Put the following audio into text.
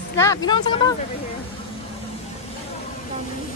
Snap, you know what I'm talking about?